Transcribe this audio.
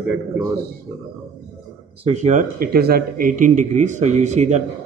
Get close. So here it is at 18 degrees. So you see that.